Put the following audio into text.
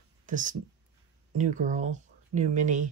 This new girl, new mini.